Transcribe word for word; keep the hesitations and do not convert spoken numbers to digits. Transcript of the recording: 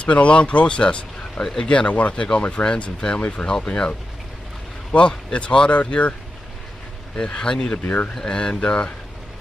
It's been a long process. Again, I want to thank all my friends and family for helping out. Well, it's hot out here. I need a beer, and uh,